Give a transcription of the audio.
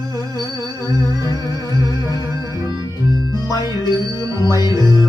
ม ไม่ลืม ไม่ลืม